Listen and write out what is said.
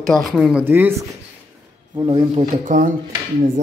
פתחנו עם הדיסק, בואו נרים פה את הקאנט, הנה זה.